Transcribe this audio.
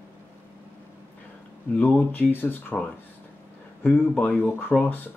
Lord Jesus Christ, who by your cross